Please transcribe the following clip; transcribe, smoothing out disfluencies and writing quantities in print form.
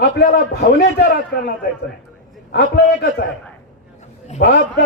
आपल्याला भावनेच्या राजकारणात जायचं नाही. आपलं एकच आहे, बाप.